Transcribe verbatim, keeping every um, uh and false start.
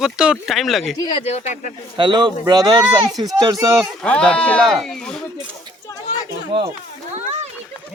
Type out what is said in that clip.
করতেও টাইম লাগে। ঠিক আছে, ওটা একটা। Hello, brothers and sisters of Ghatshila.